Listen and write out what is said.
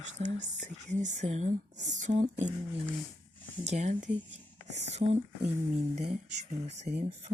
Arkadaşlar 8. sıranın son ilmeğine geldik. Son ilmeğinde şöyle göstereyim. Son